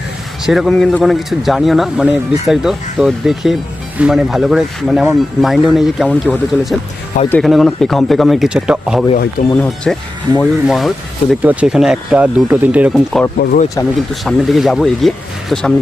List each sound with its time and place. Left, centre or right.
0.4 s speech: centre
13.4 s speech: left
14.1 s speech: centre